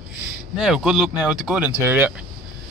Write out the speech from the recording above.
Now, good look now at the good interior.